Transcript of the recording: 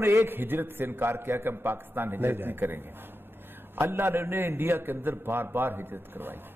एक हिजरत से इनकार किया कि हम पाकिस्तान हिजरत नहीं करेंगे। अल्लाह ने उन्हें इंडिया के अंदर बार बार हिजरत करवाई।